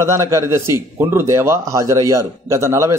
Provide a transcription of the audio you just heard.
ప్రధాన కార్యదర్శి కుండ్రు దేవా హాజరయ్యారు. గత 40